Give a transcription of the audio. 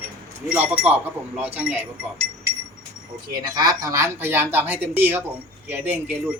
นี่รอประกอบครับผมรอช่างใหญ่ประกอบ โอเคนะครับ ทางร้านพยายามทำให้เต็มที่ครับผมเกียร์เด้งเกียร์หลุด